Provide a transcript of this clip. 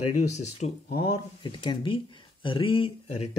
Reduces to, or it can be rewritten.